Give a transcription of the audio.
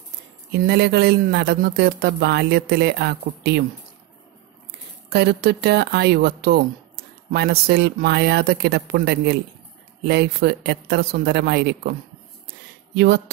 ഇന്നലകളിൽ നടന്നു തീർത്ത ബാല്യത്തിലെ ആ കുട്ടിയും കരുത്തുറ്റ ആ യുവത്വവും മനസ്സിൽ മായാതെ കിടപ്പുണ്ടെങ്കിൽ ലൈഫ് എത്ര സുന്ദരമായിരിക്കും. യുവത്വ.